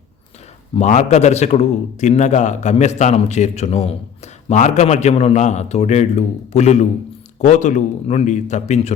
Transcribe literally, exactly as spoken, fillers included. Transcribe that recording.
మార్గదర్శకుడు తిన్నగా గమ్యస్థానము చేర్చును. మార్గమధ్యమునున్న తోడేళ్లు, పులులు, కోతులు నుండి తప్పించు.